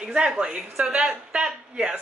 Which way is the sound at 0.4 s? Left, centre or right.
Centre.